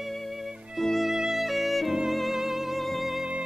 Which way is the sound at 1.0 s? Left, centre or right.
Centre.